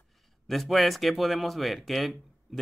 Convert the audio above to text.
Después, ¿qué podemos ver? Que